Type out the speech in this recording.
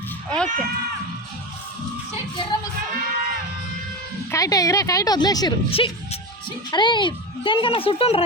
Okay, kite ఎగిరే kite వదిలేసిర్రు. ఛీ! అరే, దేనికన్నా చుట్టూ.